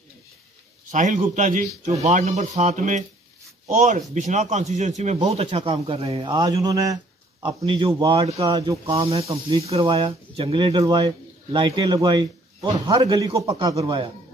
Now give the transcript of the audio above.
साहिल गुप्ता जी जो ward number 7 में और बिश्नाह कॉन्स्टिट्यूएंसी में बहुत अच्छा काम कर रहे हैं। आज उन्होंने अपनी जो वार्ड का जो काम है कंप्लीट करवाया, जंगले डलवाए, लाइटें लगवाई और हर गली को पक्का करवाया।